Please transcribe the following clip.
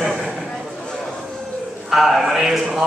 Hi, my name is Mohammed.